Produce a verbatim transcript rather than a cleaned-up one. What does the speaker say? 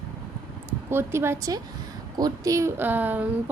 কর্তৃবাচ্যে কর্তৃ।